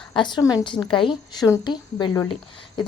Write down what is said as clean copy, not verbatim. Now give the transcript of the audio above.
ಹಸಿರು ಮೆಣಸಿನ್ಕಾಯಿ, ಶುಂಠಿ, ಬೆಳ್ಳುಳ್ಳಿ.